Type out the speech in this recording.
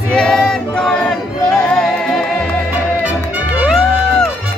Siendo el rey.